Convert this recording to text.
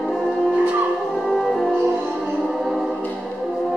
(no speech)